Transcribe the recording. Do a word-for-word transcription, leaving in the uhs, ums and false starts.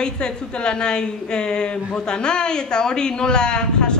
Gaitza ez zutela nahi e, bota nahi, eta hori nola jaso.